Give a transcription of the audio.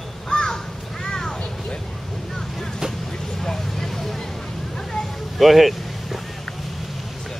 Go ahead.